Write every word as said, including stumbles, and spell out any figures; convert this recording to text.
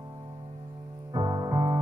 (no speech)